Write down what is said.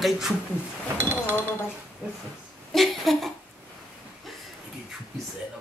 Ka itšhupisa. Ke itšhupisela.